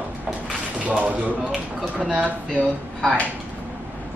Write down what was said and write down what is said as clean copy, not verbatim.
不知道，我就 Coconut filled pie。